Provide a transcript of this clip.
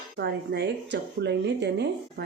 તો આ રીતના એક ચપ્પુ લઈને તેને.